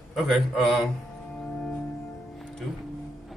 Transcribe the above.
Okay. 2.